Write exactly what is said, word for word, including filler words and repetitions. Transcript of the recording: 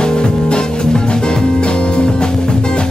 (no speech)